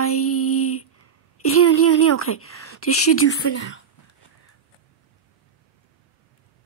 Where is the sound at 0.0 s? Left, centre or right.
Left.